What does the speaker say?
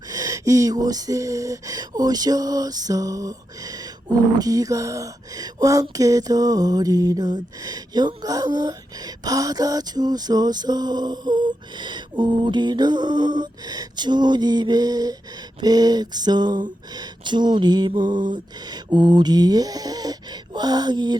이곳에 오셔서 우리가 왕께 드리는 영광을 받아주소서. 우리는 주님의 백성, 주님은 우리의 왕이라.